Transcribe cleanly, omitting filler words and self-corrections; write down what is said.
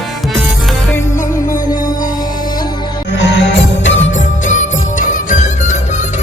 Pennamma.